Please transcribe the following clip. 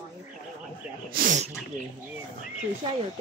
底下有。